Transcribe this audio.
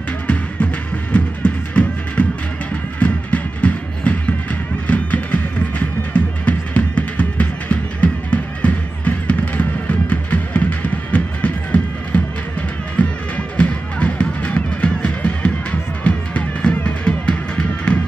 (no speech)